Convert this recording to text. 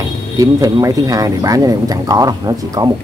Kiếm thêm máy thứ hai để bán cho này cũng chẳng có đâu, nó chỉ có một.